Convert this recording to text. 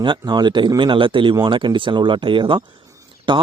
நாலு டயருமே நல்லா தெளிவான கண்டிஷனில் உள்ள டயர் தான்.